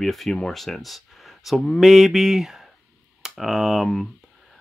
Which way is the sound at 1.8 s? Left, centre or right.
Centre.